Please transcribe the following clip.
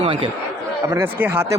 Uncle, আপনার কাছে কি হাতে?